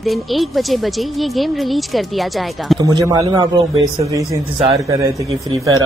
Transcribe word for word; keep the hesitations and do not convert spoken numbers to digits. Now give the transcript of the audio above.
दिन एक बजे बजे ये गेम रिलीज कर दिया जाएगा। तो मुझे मालूम है आप लोग बेसब्री से इंतज़ार कर रहे थे कि फ्री फायर।